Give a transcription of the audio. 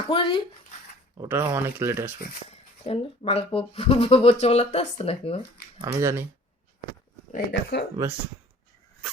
ঠাকুরেরই। ওটা অনেক লেট আসবে। কেন, বাংলা পশ্চিমবাংলাতে আসছে নাকি ও? আমি জানি। এই দেখো। ব্যাস।